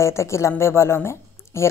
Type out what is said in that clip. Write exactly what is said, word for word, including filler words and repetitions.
ताकि लंबे बालों में। हेयर।